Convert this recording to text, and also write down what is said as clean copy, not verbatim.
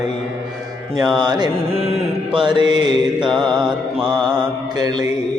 ഞാനെൻ പരേതാത്മാക്കളെ.